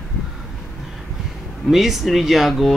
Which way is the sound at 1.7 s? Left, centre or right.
Centre.